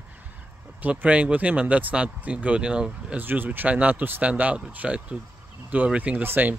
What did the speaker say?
praying with him, and that's not good. You know, as Jews, we try not to stand out. We try to do everything the same.